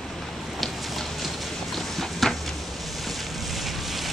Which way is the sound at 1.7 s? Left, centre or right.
Centre.